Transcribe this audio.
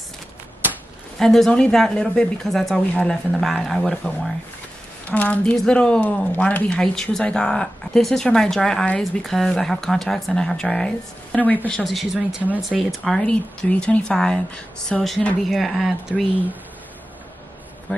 And there's only that little bit because that's all we had left in the bag. I would have put more. These little wannabe Hi-Chews I got. This is for my dry eyes because I have contacts and I have dry eyes. I'm gonna wait for Chelsea. She's running 10 minutes late. It's already 3:25, so she's gonna be here at 3:40.